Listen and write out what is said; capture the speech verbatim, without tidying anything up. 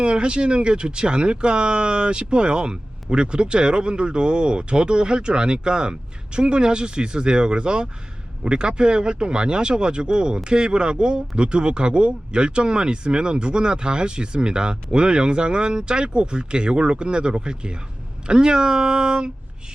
하시는 게 좋지 않을까 싶어요. 우리 구독자 여러분들도 저도 할 줄 아니까 충분히 하실 수 있으세요. 그래서 우리 카페 활동 많이 하셔가지고 케이블하고 노트북하고 열정만 있으면 누구나 다 할 수 있습니다. 오늘 영상은 짧고 굵게 이걸로 끝내도록 할게요. 안녕.